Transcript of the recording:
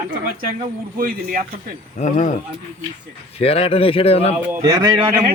అంతపచ్చంగా ఊడిపోయింది నీ అత్తుంటే. చీర గట్ట వేసాడు ఏమన్నా? చీర వేయడం అంటే.